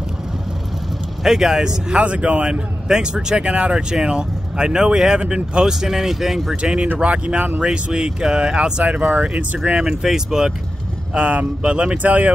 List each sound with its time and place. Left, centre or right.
1.2 s speech: centre; by 2.6 s right
2.9 s speech: centre
6.5 s speech: right
7.6 s speech: centre
9.8 s speech: centre
11.1 s speech: right
12.0 s speech: right